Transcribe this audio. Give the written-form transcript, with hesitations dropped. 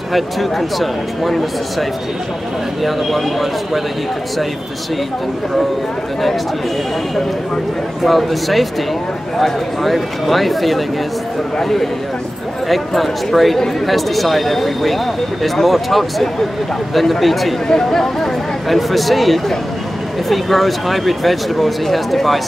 Had two concerns. One was the safety, and the other one was whether he could save the seed and grow the next year. Well, the safety, my feeling is that the eggplant sprayed with pesticide every week is more toxic than the BT. And for seed, if he grows hybrid vegetables, he has to buy